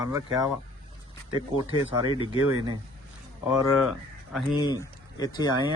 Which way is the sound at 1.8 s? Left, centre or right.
Centre.